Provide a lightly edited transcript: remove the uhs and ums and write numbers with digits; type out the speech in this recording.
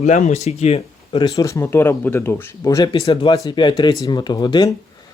Проблему, оскільки ресурс мотора буде довший. Бо вже після 25-30 мотогодин.